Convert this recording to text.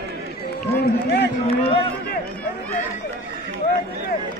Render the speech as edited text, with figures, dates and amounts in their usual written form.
400 meter race.